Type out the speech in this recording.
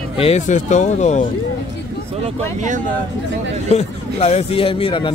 Eso es todo. Solo comiendo. La vecina, mira.